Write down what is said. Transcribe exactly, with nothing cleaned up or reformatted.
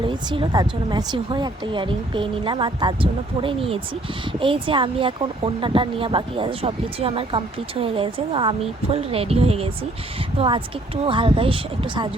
ছিল, তার জন্য ম্যাচিং হয়ে একটা ইয়াররিং পেয়ে নিলাম আর তার জন্য পরে নিয়েছি। এই যে আমি এখন ওড়নাটা নেওয়া বাকি আছে, সব কিছুই আমার কমপ্লিট হয়ে গেছে। তো আমি ফুল রেডি হয়ে গেছি। তো আজকে একটু হালকাই একটু সাজ।